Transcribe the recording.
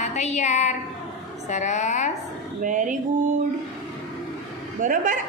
તૈયાર. સરસ. Very good, બરોબર.